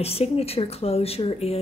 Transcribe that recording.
My signature closure